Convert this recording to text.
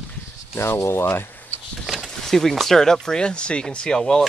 Now we'll see if we can start it up for you so you can see how well it